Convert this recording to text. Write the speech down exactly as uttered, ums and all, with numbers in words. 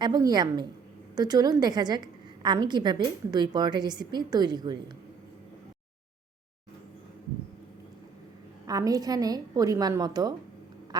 এবং ইয়াম্মি। তো চলুন দেখা যাক আমি কিভাবে দই পরোটা রেসিপি তৈরি করি। আমি এখানে পরিমাণ মতো।